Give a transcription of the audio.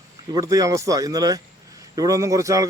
ഇവിടുത്തെ ഈ അവസ്ഥ. ഇന്നലെ ഇവിടെ നിന്നും കുറച്ചാൾ.